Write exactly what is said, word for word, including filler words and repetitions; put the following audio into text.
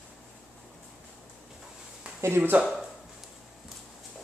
Hey dude, what's up?